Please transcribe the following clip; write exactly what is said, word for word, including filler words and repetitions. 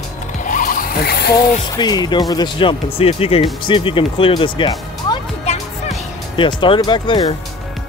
And full speed over this jump and see if you can see if you can clear this gap. Oh, to that side. Yeah, start it back there.